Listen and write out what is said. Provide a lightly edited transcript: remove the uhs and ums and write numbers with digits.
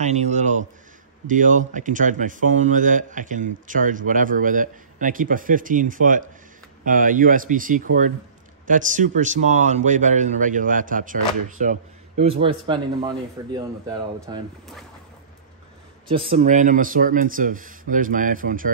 Tiny little deal. I can charge my phone with it. I can charge whatever with it. And I keep a 15-foot USB-C cord. That's super small and way better than a regular laptop charger. So it was worth spending the money for dealing with that all the time. Just some random assortments of, there's my iPhone charger.